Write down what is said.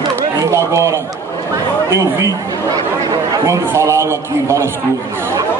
Ainda agora eu vi quando falaram aqui várias coisas.